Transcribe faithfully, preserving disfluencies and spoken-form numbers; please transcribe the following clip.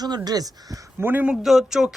সুন্দর ড্রেস, মণিমুগ্ধ চোখ।